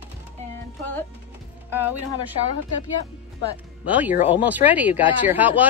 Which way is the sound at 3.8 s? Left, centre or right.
Centre.